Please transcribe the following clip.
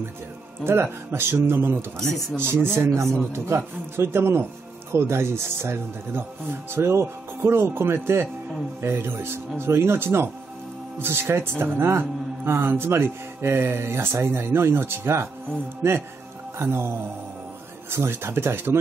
めてる。ただ、まあ、旬のものとかね、新鮮なものとか、そういったものを大事にされるんだけど、それを心を込めて、料理する。それを命の移し替えって言ったかな。つまり、野菜なりの命が、ね、その食べた人の。